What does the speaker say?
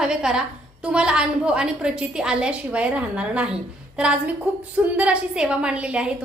करा, तुम्हाला अनुभव आणि प्रचिती आल्याशिवाय राहणार नाही. तर आज मी खूप सुंदर अशी सेवा मांडलेली आहे.